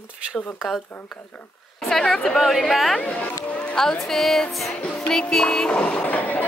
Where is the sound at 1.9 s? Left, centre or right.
Centre.